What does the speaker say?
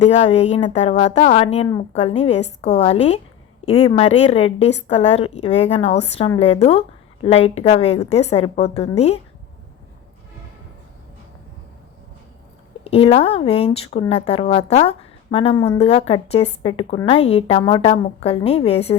కొద్దిగా వేగిన తర్వాత ఆనియన్ ముక్కల్ని వేసుకోవాలి. ఇవి మరీ రెడ్డిష్ కలర్ వేగన అవసరం లేదు, లైట్గా వేగితే సరిపోతుంది. ఇలా వేయించుకున్న తర్వాత మనం ముందుగా కట్ చేసి పెట్టుకున్న ఈ టమోటా ముక్కల్ని వేసి.